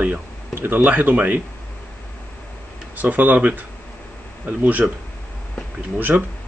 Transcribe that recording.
إذا لاحظوا معي، سوف نربط الموجب بالموجب.